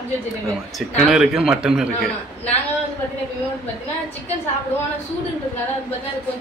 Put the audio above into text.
வச்சிருக்கேன். சிக்கனும் இருக்கு, மட்டனும் இருக்கு. நாங்க வந்து பார்த்தீங்கன்னா எப்பயுமே வந்து பார்த்தீங்கன்னா சிக்கன் சாப்பிடுவோம். ஆனால் சூடுன்றதுனால வந்து பார்த்தீங்கன்னா அது கொஞ்சம்.